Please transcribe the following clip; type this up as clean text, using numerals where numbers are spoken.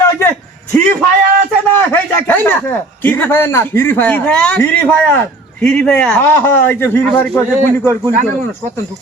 ওই যে free fire আছে না, সেইটা খেলতেছে। ফ্রি ফায়ার না, free fire. Free fire. Free fire. হ্যাঁ, এই যে ফ্রি ফায়ার করছে, গুলি কর, গুলি কর। মানুষ কত।